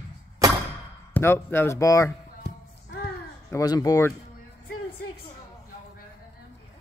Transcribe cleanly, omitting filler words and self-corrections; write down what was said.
Nope, that was bar. That wasn't board. 7-6.